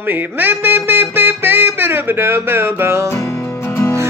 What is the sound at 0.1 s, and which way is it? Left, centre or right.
Music, right.